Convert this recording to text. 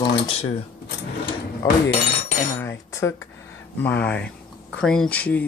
Going to, oh yeah, and I took my cream cheese.